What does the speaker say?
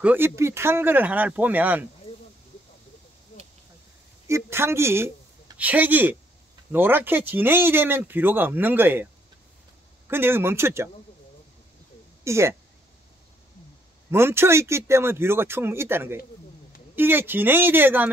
그 잎이 탄 거를 하나를 보면 잎 탄기 색이 노랗게 진행이 되면 비료가 없는 거예요. 근데 여기 멈췄죠. 이게 멈춰 있기 때문에 비료가 충분히 있다는 거예요. 이게 진행이 돼가면.